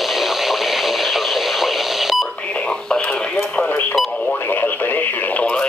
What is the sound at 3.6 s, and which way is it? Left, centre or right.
Radio, left.